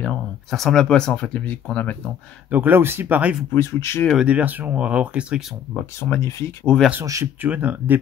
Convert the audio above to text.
Ça ressemble un peu à ça en fait, les musiques qu'on a maintenant. Donc là aussi, pareil, vous pouvez switcher des versions réorchestrées qui sont magnifiques aux versions chiptune. Des